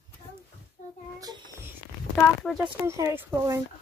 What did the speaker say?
Guys, we're just in here exploring.